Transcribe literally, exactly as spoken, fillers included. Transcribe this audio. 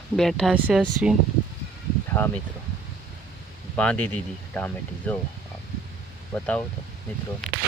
બેઠા છે અશ્વિન. હા મિત્રો, બાંધી દીધી ટામેટી. જો બતાવો તો મિત્રો.